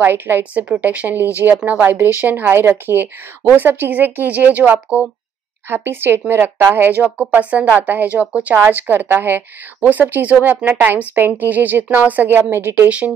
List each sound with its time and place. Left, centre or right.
0.0 s speech: right
0.4 s a woman's voice: right
7.0 s a woman's voice: centre